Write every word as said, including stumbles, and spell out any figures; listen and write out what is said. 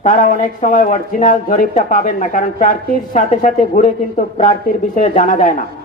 তারা অনেক সময় অরিজিনাল জরিপটা পাবেন না, কারণ প্রার্থীর সাথে সাথে ঘুরে কিন্তু প্রার্থীর বিষয়ে জানা যায় না।